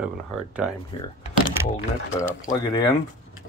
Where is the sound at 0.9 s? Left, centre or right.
Centre.